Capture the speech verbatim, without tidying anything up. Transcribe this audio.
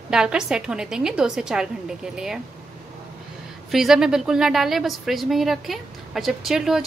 डालकर सेट होने देंगे दो से चार घंटे के लिए। फ्रीज़र में बिल्कुल ना डालें, बस फ्रिज में ही रखें और जब चिल्ड हो।